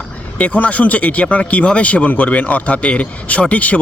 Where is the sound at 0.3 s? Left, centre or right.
Left.